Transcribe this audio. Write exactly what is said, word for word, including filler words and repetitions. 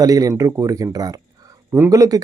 என்று கூறுகின்றார். உங்களுக்கு.